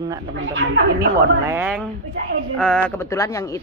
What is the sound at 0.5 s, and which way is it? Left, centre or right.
Speech, right.